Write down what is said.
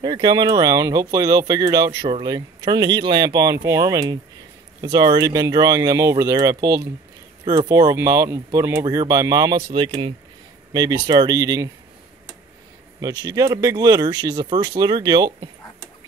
They're coming around. Hopefully they'll figure it out shortly. Turn the heat lamp on for them, and it's already been drawing them over there. I pulled 3 or 4 of them out and put them over here by Mama so they can maybe start eating. But she's got a big litter. She's the first litter gilt.